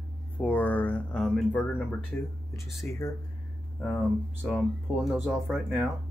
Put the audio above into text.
For inverter number 2 that you see here. So I'm pulling those off right now.